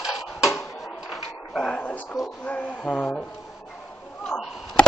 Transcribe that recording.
Right, let's go up there. Alright.